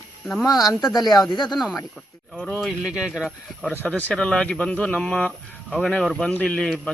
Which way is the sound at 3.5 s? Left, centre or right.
Centre.